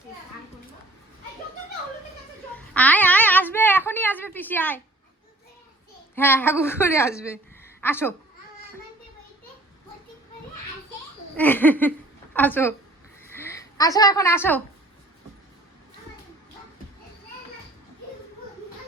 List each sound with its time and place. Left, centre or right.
2.6 s babbling: centre
6.1 s a woman's voice: centre
11.3 s speech: centre
13.3 s a sound: centre